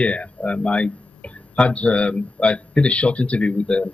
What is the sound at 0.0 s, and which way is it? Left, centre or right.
Speech, left.